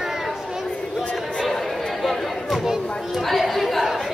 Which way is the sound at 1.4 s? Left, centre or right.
Centre.